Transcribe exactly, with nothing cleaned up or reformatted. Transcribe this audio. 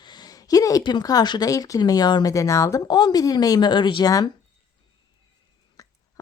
Yine ipim karşıda, ilk ilmeği örmeden aldım. on bir ilmeğimi öreceğim.